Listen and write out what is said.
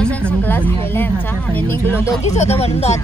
सगळा झालेला आहे आमचा आणि निघलो. दोघीच होतो म्हणून.